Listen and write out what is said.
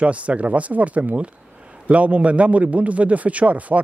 Se agravase foarte mult, la un moment dat muribundul vede o fecioară foarte